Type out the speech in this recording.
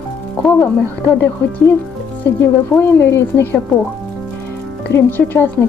Колами, хто де хотів, сиділи воїни різних епох. Крім сучасників.